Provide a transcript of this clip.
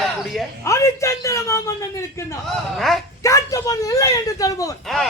கூடிய ஹரிச்சந்திர மாமன்னன் இருக்கின்றான். கேட்டபோது இல்லை என்று தருபவன்.